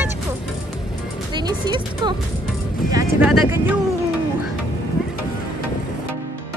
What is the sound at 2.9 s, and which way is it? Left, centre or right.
Speech, centre.